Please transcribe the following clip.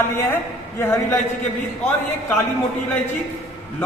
लिए हैं, ये हरी इलायची के बीज और ये काली मोटी इलायची।